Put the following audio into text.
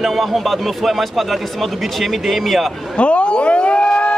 Não arrombado, meu flow é mais quadrado em cima do beat MDMA. Oh!